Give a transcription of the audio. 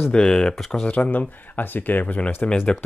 De pues cosas random, así que pues bueno, este mes de octubre.